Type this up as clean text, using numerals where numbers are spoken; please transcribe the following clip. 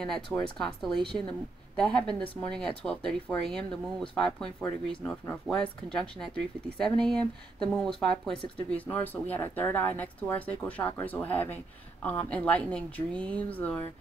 In that Taurus constellation. That happened this morning at 12:34 a.m. The moon was 5.4 degrees north northwest. Conjunction at 3:57 a.m. The moon was 5.6 degrees north. So we had our third eye next to our sacral chakra. So having enlightening dreams or